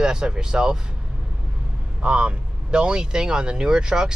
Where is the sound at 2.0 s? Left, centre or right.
Right.